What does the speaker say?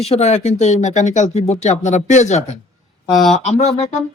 টাকা কিন্তু এই মেকানিক্যাল কিবোর্ডটি আপনারা পেয়ে যাবেন। আমরা।